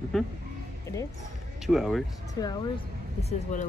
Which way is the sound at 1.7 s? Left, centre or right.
Centre.